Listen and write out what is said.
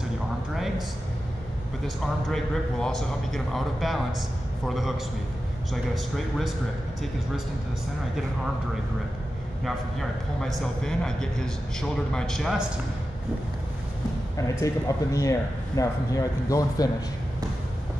The arm drags, but this arm drag grip will also help me get him out of balance for the hook sweep. So I get a straight wrist grip. I take his wrist into the center, I get an arm drag grip. Now from here I pull myself in, I get his shoulder to my chest, and I take him up in the air. Now from here I can go and finish.